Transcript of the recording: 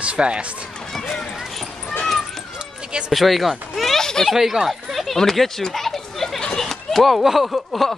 It's fast. Which way you going? Which way you going? I'm gonna get you. Whoa, whoa, whoa.